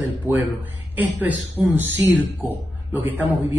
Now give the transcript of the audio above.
Del pueblo. Esto es un circo, lo que estamos viviendo.